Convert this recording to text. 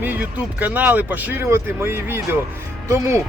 Мій YouTube канал і поширювати мої відео. Тому